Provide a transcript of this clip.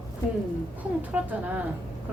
쿵, 쿵 틀었잖아.